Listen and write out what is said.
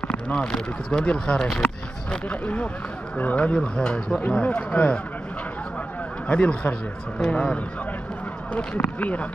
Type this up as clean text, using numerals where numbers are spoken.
ناضي هذه كتقول ديال الخرجات. هذه راه inox. هذه الخرجات. و inox. هذه الخرجات. ولكن كبيرة.